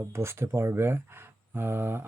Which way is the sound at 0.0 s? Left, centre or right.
Right.